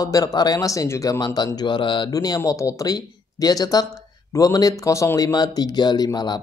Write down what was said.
Albert Arenas yang juga mantan juara dunia Moto3, dia cetak 2 menit 05.358.